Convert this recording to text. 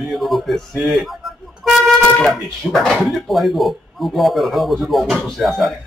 Do PC. A mexida tripla aí do Glauber Ramos e do Augusto César.